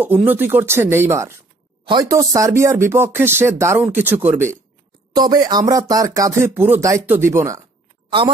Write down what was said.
উন্নতি করছে নেইমার। হয়তো সার্বিয়ার বিপক্ষে সে দারুণ কিছু করবে, তবে আমরা তার কাঁধে পুরো দায়িত্ব দিব না।